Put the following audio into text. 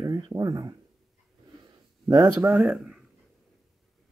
Watermelon. That's about it.